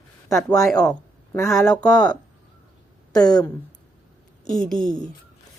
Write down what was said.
ตัด y ออกนะคะ แล้วก็เติม ed.